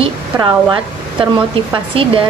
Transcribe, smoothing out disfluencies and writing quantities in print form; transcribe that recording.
Perawat termotivasi.